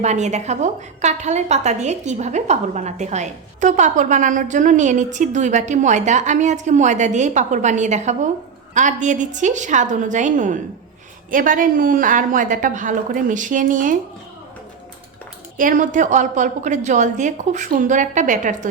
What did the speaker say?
বানিয়ে দেখাবো কাঁঠালের পাতা দিয়ে কিভাবে পাঁপড় বানাতে হয়। তো পাঁপড় বানানোর জন্য নিয়ে নিচ্ছি 2 বাটি ময়দা। আমি আজকে ময়দা দিয়েই পাঁপড় বানিয়ে দেখাবো। আর দিয়ে দিচ্ছি স্বাদ অনুযায়ী নুন। এবারে নুন আর ময়দাটা ভালো করে মিশিয়ে নিয়ে এর মধ্যে অল্প অল্প করে জল দিয়ে খুব সুন্দর একটা ব্যাটার।